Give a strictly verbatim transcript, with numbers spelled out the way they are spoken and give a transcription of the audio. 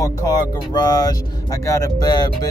Car garage. I got a bad bitch.